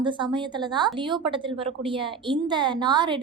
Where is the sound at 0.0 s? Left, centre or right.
Centre.